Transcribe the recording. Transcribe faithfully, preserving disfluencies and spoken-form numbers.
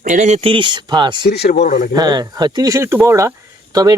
এটা যে তিরিশ ফাঁস। তিরিশের বড়টা নাকি? হ্যাঁ হ্যাঁ, তিরিশের একটু বড়টা, তবে।